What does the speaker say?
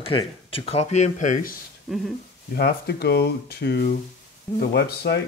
Okay, to copy and paste, you have to go to the website.